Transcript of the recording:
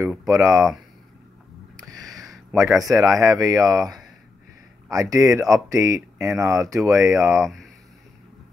But like I said, I have a I did update and do a